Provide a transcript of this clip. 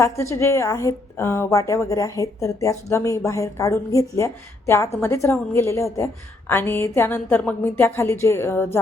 काचेचे जे आहेत वाट्या वगैरे आहेत, तर त्यासुद्धा मी बाहेर काढून घेतल्या, त्या आतमध्येच राहून गेलेल्या होत्या. आणि त्यानंतर मग मी त्याखाली जे